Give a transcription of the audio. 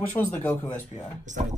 Which one's the Goku SPR?